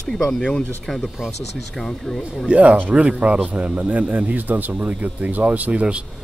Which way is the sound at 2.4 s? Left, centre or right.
Right.